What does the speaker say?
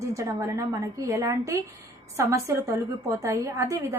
పూజించడం వలన మనకి ఎలాంటి సమస్యలు తొలగిపోతాయి. అదేవిధంగా.